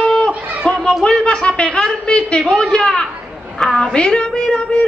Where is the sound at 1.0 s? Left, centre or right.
Centre.